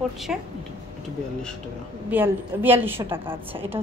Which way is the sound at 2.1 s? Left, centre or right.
Centre.